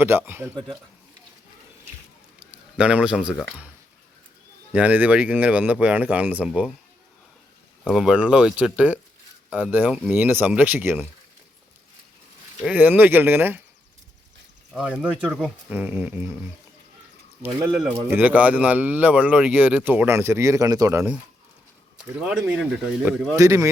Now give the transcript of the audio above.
പറ്റാ. കൽപ്പറ്റ. ഇതാണ് നമ്മൾ ഷംസുക്ക. ഞാനിത് വഴിക്ക് ഇങ്ങനെ വന്നപ്പോഴാണ് കാണുന്ന സംഭവം. അപ്പം വെള്ളം ഒഴിച്ചിട്ട് അദ്ദേഹം മീനെ സംരക്ഷിക്കുകയാണ്. എന്ന് ഒഴിക്കലുണ്ട് ഇങ്ങനെ? ആ, എന്ന് ഒഴിച്ചു കൊടുക്കും. വെള്ളമില്ലല്ലോ, വെള്ളം. ഇതിലൊക്കെ ആദ്യം നല്ല വെള്ളം ഒഴുകിയ ഒരു തോടാണ്, ചെറിയൊരു കണ്ണിത്തോടാണ്. ഒരുപാട് മീനുണ്ട് കേട്ടോ ഇതിൽ, ഒരുപാട്. ഒത്തിരി മീൻ.